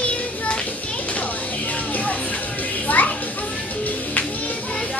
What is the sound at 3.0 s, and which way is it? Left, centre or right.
Children playing, left.